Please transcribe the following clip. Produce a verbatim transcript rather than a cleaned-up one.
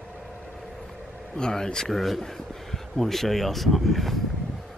All right, screw it. I want to show y'all something.